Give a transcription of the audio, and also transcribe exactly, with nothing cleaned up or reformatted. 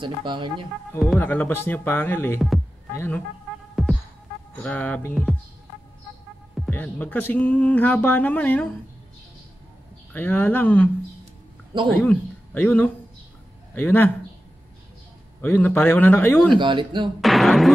Saan yung pangil niya? Oo, nakalabas niya pangil eh. Ayan oh. Grabing. Ayan, magkasing haba naman eh, no? Kaya lang. Naku. Ayun. Ayun oh. Ayun na. Ayun, pareho na na. Ayun. Nagalit no.